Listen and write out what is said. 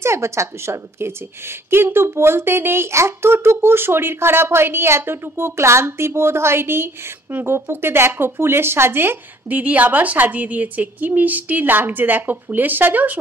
একবার ছাতুর শরবত খেয়েছে, কিন্তু বলতে নেই এতটুকু শরীর খারাপ হয়নি, এতটুকু ক্লান্তি বোধ হয়নি। গপুকে দেখো ফুলের সাজে দিদি আবার সাজিয়ে দিয়েছে, কি মিষ্টি লাগছে দেখো, ফুলের সাজেও।